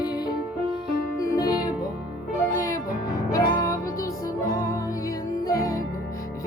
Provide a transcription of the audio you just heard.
Небо, небо, правду знає небо.